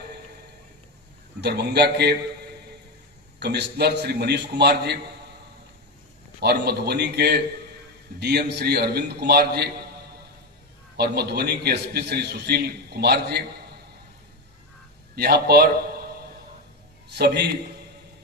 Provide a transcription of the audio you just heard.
दरभंगा के कमिश्नर श्री मनीष कुमार जी और मधुबनी के डीएम श्री अरविंद कुमार जी और मधुबनी के एसपी श्री सुशील कुमार जी, यहां पर सभी।